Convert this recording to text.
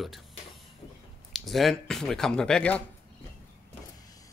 Good. Then we come to the backyard.